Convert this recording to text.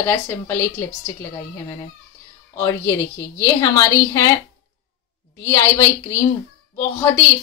लगा, सिंपल एक लिपस्टिक लगाई है मैंने। और ये देखिए, ये हमारी है DIY cream, बहुत ही।